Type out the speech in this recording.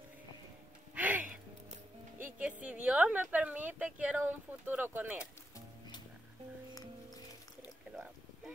Y que si Dios me permite, quiero un futuro con él. Dile que lo amo.